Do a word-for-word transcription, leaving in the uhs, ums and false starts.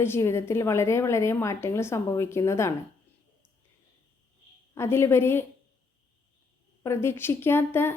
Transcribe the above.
ജീവിതത്തിൽ വളരെ വളരെ മാറ്റങ്ങൾ സംഭവിക്കുന്നതാണ്. അതിലുപരി പ്രതീക്ഷിക്കാത്ത.